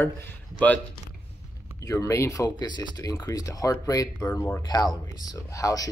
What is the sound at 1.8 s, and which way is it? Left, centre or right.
Speech, left.